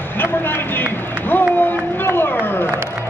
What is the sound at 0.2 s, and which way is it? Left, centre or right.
Run, left.